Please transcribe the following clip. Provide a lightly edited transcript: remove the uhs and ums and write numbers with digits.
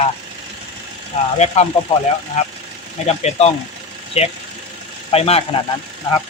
vacuum ก็พอแล้วนะครับ ไม่จำเป็นต้องเช็ค ไปมากขนาดนั้นนะครับ